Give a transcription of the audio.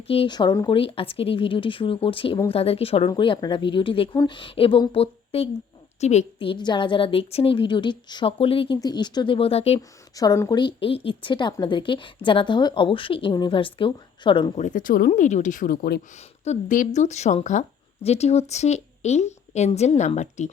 কে স্মরণ করেই আজকের এই ভিডিওটি শুরু করছি এবং তাদেরকে স্মরণ করেই আপনারা ভিডিওটি দেখুন এবং প্রত্যেকটি ব্যক্তির যারা যারা দেখছেন এই ভিডিওটি সকলেরই কিন্তু ইষ্ট দেবতাকে স্মরণ করেই এই ইচ্ছেটা আপনাদেরকে জানাতে হবে, অবশ্যই ইউনিভার্সকেও স্মরণ করে। তো চলুন ভিডিওটি শুরু করি। তো দেবদূত সংখ্যা যেটি হচ্ছে এই এঞ্জেল নাম্বারটি।